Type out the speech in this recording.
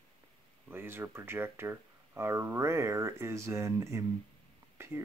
Laser Projector. Our rare is an Imperial.